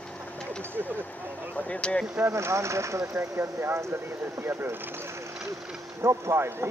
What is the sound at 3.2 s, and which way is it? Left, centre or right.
Speech, right.